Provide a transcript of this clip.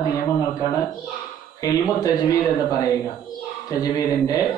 നിയമങ്ങൾക്കാണ് ഇൽമു തജ്വീദ് എന്ന് പറയുക. തജ്വീദിന്റെ